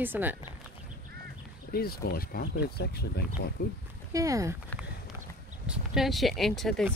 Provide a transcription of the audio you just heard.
Isn't it? It is a smallish park, but it's actually been quite good. Yeah. As you enter, there's